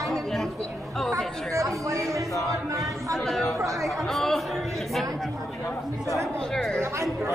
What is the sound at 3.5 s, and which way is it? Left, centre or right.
Chatter, right.